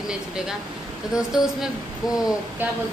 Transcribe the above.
नहीं छूटेगा। तो दोस्तों उसमें वो क्या बोलते।